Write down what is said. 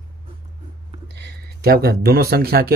क्या कहते हैं, दोनों संख्या के।